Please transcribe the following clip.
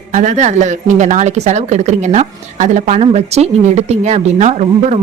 அதாவது அதில் நீங்கள் நாளைக்கு செலவுக்கு எடுக்கிறீங்கன்னா அதில் பணம் வச்சு நீங்கள் எடுத்தீங்க அப்படின்னா ரொம்ப ரொம்ப.